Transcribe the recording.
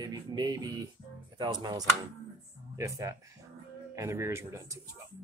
Maybe 1,000 miles on them, if that. And the rears were done too as well.